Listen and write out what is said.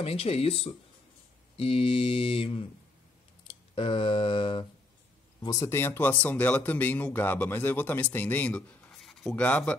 É isso. E você tem a atuação dela também no GABA, mas aí eu vou estar me estendendo. O GABA.